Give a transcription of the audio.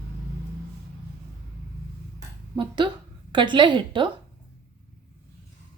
ಮತ್ತು ಕಡಲೆ ಹಿಟ್ಟು.